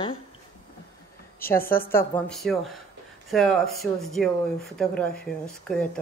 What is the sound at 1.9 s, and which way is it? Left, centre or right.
Speech, centre.